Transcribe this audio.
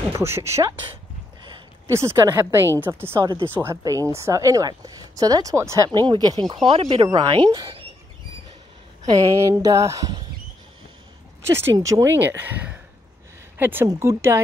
And push it shut. This is going to have beans. I've decided this will have beans. So anyway, so that's what's happening. We're getting quite a bit of rain and just enjoying it. Had some good days.